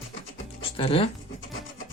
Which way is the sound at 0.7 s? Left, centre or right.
Left.